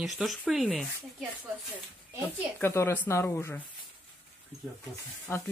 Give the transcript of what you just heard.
Они что ж пыльные? Какие откосы? Эти? Которые снаружи. Какие откосы? От.